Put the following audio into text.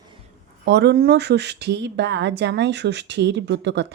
অরণ্য ষষ্ঠী বা জামাই ষষ্ঠীর ব্রতকথা।